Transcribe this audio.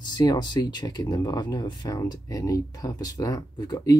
CRC check in them, but I've never found any purpose for that. We've got E.